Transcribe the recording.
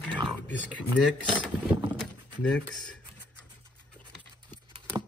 Biscuit. Next. Next.